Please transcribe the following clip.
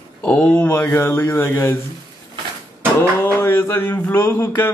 Oh my God, look at that, guys. Oh, ya está bien flojo, Cami.